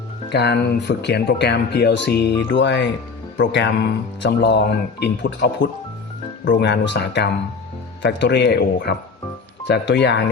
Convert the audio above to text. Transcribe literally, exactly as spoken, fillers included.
การฝึกเขียนโปรแกรม พี แอล ซี ด้วยโปรแกรมจำลอง Input Output โรงงานอุตสาหกรรม Factory ไอ โอ ครับ จากตัวอย่าง